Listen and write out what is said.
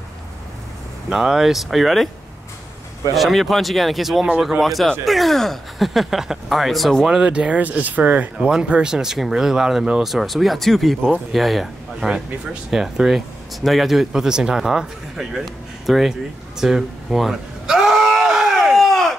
Nice. Are you ready? Show me your punch again in case a Walmart worker walks up. All right, so one of the dares is for one person to scream really loud in the middle of the store. So we got two people. Yeah. All right. Me first? Yeah, three. No, you gotta do it both at the same time, huh? Are you ready? 3, 2, 1.